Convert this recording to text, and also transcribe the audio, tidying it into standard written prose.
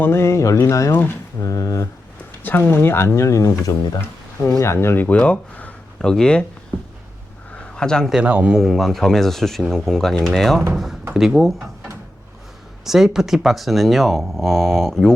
열리나요? 창문이 안 열리는 구조입니다. 창문이 안 열리고요. 여기에 화장대나 업무 공간 겸해서 쓸 수 있는 공간이 있네요. 그리고 세이프티 박스는요, 요